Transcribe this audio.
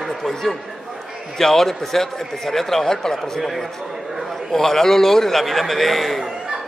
Una exposición. Ya ahora empezaré a trabajar para la próxima muestra. Ojalá lo logre, la vida me dé.